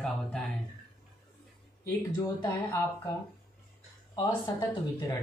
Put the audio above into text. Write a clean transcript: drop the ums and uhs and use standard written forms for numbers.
का होता है। एक जो होता है आपका असतत वितरण।